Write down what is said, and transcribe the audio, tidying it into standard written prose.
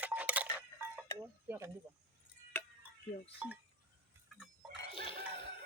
โอ้ เกี่ยวกันอยู่บ่ เกี่ยวสิ